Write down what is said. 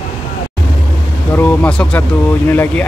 Baru masuk satu unit lagi.